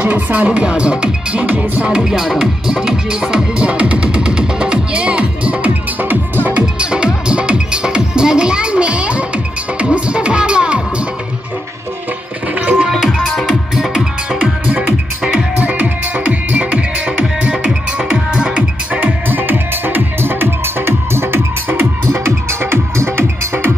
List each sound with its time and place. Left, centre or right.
0.0 s speech: right
0.5 s speech: centre
3.5 s music: right
6.6 s music: centre
12.5 s music: right
12.9 s music: centre; by 23.7 s right